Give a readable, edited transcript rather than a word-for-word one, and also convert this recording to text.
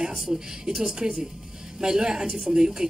Hustled. It was crazy. My lawyer auntie from the UK.